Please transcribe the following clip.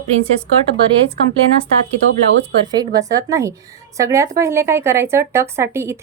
Princess cut बरेच complain असतात की तो ब्लाऊज परफेक्ट बसत नाही. सगळ्यात पहिले काय करायचं, टकसाठी इथे.